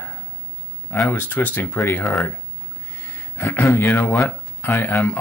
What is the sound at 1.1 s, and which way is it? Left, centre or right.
Speech, left.